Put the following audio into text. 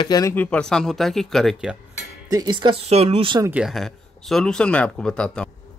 Mechanic भी परेशान होता है कि करे क्या। तो इसका सॉल्यूशन क्या है, सॉल्यूशन मैं आपको बताता हूँ।